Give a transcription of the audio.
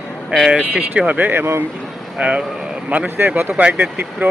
সৃষ্টি হবে এবং মানুষদের গত কয়েকদিন তীব্র।